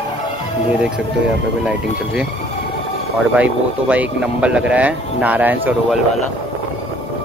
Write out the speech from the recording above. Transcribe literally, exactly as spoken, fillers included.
ये देख सकते हो यहाँ पे भी लाइटिंग चल रही है। और भाई वो तो भाई एक नंबर लग रहा है नारायण सरोवर वाला।